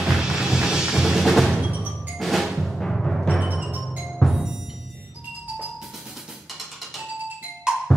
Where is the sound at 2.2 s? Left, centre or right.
Centre.